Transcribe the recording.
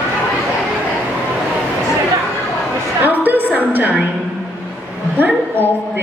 After some time, one of